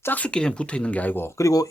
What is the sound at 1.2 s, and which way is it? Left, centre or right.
Speech, left.